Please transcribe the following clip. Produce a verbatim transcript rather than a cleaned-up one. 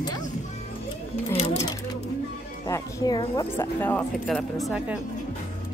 And back here, whoops, that fell. I'll pick that up in a second.